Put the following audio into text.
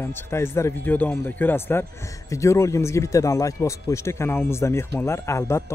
Chiqdi, azizlar, video davomida ko'rasizlar. Videorolikimizga bittadan like bosib qo'yishdi, kanalimizda mehmonlar albatta.